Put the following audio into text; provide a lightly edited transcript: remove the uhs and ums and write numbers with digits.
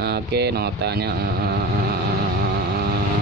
Oke, notanya.